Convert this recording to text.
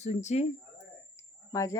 सुंची माझ्या.